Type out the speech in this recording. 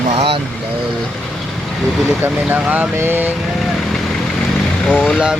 Maan dahil bibili kami ng aming uulam.